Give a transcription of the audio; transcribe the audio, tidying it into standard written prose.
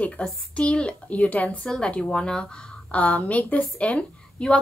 Take a steel utensil that you want to make this in. You are